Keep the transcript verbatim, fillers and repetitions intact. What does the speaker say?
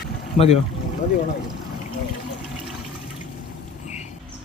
മതിയോ? മതി, ഓണാക്കി.